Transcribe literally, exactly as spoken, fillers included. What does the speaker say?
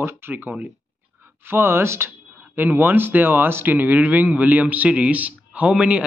Trick only. First, in once they have asked in Irving Williams series, how many